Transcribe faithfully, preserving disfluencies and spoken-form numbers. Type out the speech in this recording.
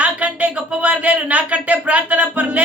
నాకంటే గొప్పవారు లేరు, నాకంటే ప్రార్థన పరులు.